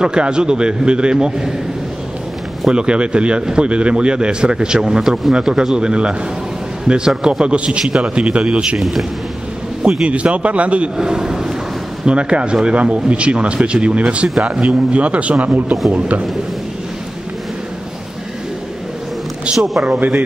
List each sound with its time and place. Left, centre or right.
0.0 s speech: right
2.7 s speech: right
5.0 s speech: centre
5.8 s speech: right
8.7 s a man's voice: centre
10.0 s speech: right
11.0 s a sound: centre
12.1 s speech: right
19.5 s speech: centre
20.0 s a man's voice: right